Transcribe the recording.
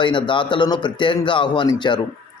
అయిన దాతలను ప్రత్యేకంగా ఆహ్వానించారు.